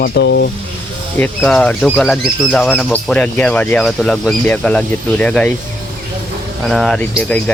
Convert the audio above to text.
તો એક અડધો કલાક જેટલું જ આવે ને બપોરે 11 વાગે આવે તો લગભગ 2 કલાક જેટલું રહે ગાઈસ. અને આ રીતે કંઈક.